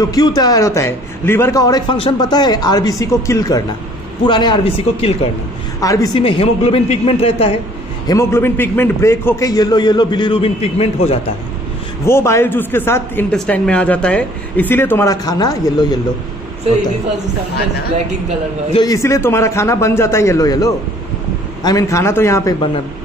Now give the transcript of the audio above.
तो क्यों तैयार होता है? लीवर का और एक फंक्शन पता है, आरबीसी को किल करना, पुराने आरबीसी को किल करना। आरबीसी में हेमोग्लोबिन पिगमेंट रहता है, haemoglobin pigment break होके yellow yellow bilirubin pigment हो जाता है, वो बाइल जूस के साथ इंटेस्टाइन में आ जाता है, इसीलिए तुम्हारा खाना येलो येलो होता है। जो इसीलिए तुम्हारा खाना बन जाता है yellow yellow. I mean खाना तो यहाँ पे बन।